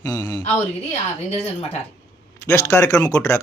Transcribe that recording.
ಹ್ಞೂ ಹ್ಞೂ ಅವ್ರಿಗೆ ರೀ ಆ ನಿರಂಜನ ಮಠ ರೀ. ಎಷ್ಟು ಕಾರ್ಯಕ್ರಮ ಕೊಟ್ರಿ?